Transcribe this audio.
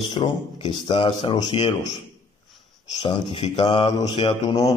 Que estás en los cielos, santificado sea tu nombre.